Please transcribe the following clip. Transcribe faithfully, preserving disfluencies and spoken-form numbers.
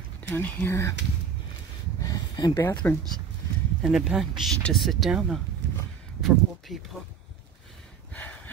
Down here, and bathrooms and a bench to sit down on for old people.